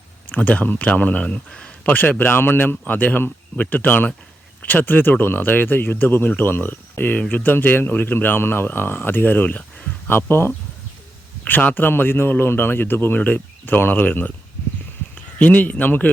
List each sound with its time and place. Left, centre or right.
0.3 s speech: left
1.5 s a sound: centre
1.9 s a man's voice: left
2.9 s a man's voice: left
10.1 s a man's voice: left
11.4 s a man's voice: left
15.4 s speech: left